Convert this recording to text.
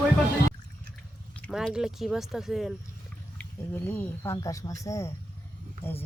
মা, এগুলা কি বাজতাছেন? এগুলি পাঙ্কাশ মাছে। এই যে।